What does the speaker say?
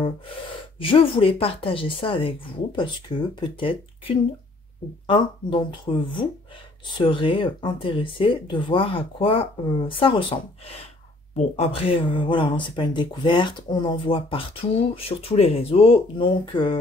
je voulais partager ça avec vous parce que peut-être qu'une ou un d'entre vous serait intéressé de voir à quoi ça ressemble. Bon, après, voilà, hein, c'est pas une découverte, on en voit partout, sur tous les réseaux, donc.